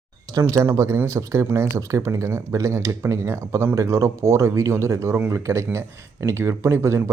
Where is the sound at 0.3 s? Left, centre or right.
Right.